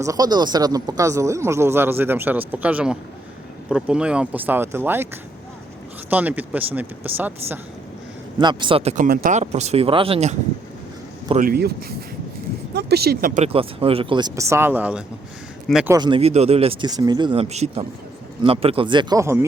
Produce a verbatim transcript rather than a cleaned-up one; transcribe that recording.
Заходили всередину, показували. Ну, можливо, зараз зайдемо ще раз покажемо. Пропоную вам поставити лайк. Хто не підписаний, підписатися. Написати коментар про свої враження про Львів. Напишіть, наприклад, ви вже колись писали, але ну, не кожне відео дивляться ті самі люди. Напишіть там, наприклад, з якого